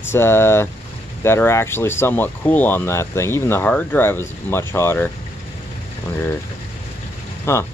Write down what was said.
That are actually somewhat cool on that thing. Even the hard drive is much hotter. Wonder, huh?